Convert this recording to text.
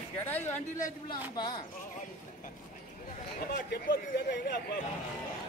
கெடாய் வண்டியில ஏற்றி.